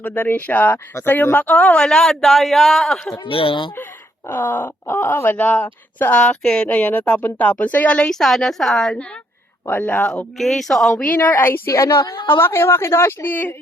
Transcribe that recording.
Na rin siya. Sa'yo, Mac, oh, wala, ang daya. Tatlo yan, ha? Ah, wala. Sa akin, ayan, natapon-tapon. Sa'yo, Alaysa, nasaan? Wala, okay. So, ang winner ay si, ano, hawaki, hawaki daw, Ashley.